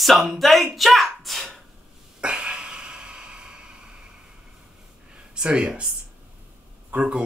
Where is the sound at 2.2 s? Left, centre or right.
Centre.